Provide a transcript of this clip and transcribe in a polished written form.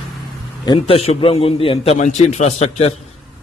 ఎంత శుభ్రంగా ఉంది, ఎంత మంచి ఇన్ఫ్రాస్ట్రక్చర్.